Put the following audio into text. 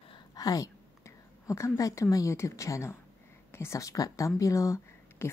Hi, welcome back to my YouTube channel. Can subscribe down below, give